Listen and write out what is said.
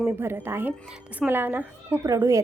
मी भरत आहे. तसं मला ना खूप रडू येत.